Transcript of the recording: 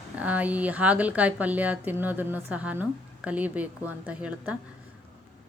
ಈ ಹಾಗಲಕಾಯಿ ಪಲ್ಯ ತಿನ್ನೋದನ್ನು ಸಹ ಕಲಿಬೇಕು ಅಂತ ಹೇಳ್ತಾ.